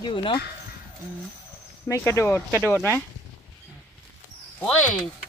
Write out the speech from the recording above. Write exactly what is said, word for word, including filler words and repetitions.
อยู่เนาะ ไม่กระโดดกระโดดไหม โอ้ย